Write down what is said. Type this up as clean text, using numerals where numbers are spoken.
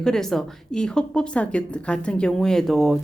그래서 이 흑법사 같은 경우에도